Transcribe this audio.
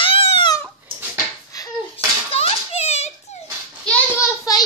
Stop it! Yeah, you want to fight?